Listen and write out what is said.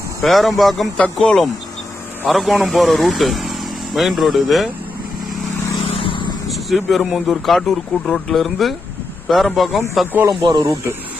பேரம்பாக்கம் தக்கோலம் அரக்கோணம் போற route main road இது. ஸ்ரீபெரும்புதூர் காட்டூர் கூட்டு ரோட்ல இருந்து பேரம்பாக்கம் தக்கோலம் போற ரூட்டு.